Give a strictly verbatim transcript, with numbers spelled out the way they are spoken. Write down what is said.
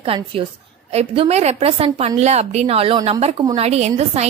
Confuse. எதுவுமே represent பண்ணல அப்படின்னாலும், நம்பருக்கு முன்னாடி எந்த சைன்.